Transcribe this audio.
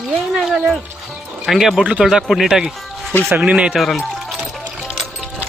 ಏನಾಗಲ್ಲ. ಹಂಗೆ ಬಟ್ಲು ತೊಳ್ದಾಕ್ಬಿಟ್ಟು ನೀಟಾಗಿ, ಫುಲ್ ಸಗಣಿನೇ ಐತೆ ಅದರಲ್ಲಿ.